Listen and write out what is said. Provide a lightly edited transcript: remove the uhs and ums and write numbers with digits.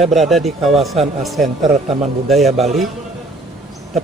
Saya berada di kawasan Art Center Taman Budaya Bali.